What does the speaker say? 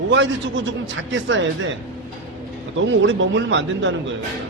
Wide 쪽은 조금 작게 쏴야 돼. 너무 오래 머무르면 안 된다는 거예요.